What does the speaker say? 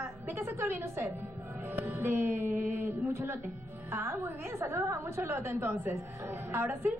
¿De qué sector viene usted? De Mucho Lote. Ah, muy bien, saludos a Mucho Lote entonces. Ahora sí,